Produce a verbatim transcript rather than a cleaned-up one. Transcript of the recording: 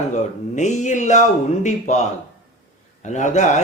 நெய்யில்லா உண்டி பால். அதனால்தான்.